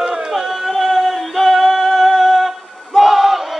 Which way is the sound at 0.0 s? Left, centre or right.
Right.